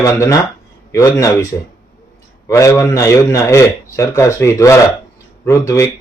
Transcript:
વંદના યોજના વિશે. વયવંદના યોજના એ સરકારશ્રી દ્વારા વૃદ્ધ.